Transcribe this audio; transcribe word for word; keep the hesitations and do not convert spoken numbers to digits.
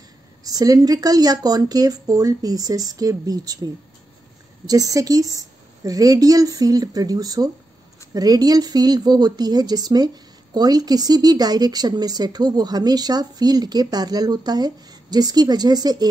Cylindrical या concave पोल pieces के बीच में, जिससे कि radial field produce हो। रेडियल फील्ड वो होती है जिसमें कॉइल किसी भी डायरेक्शन में सेट हो, वो हमेशा फील्ड के पैरेलल होता है, जिसकी वजह से।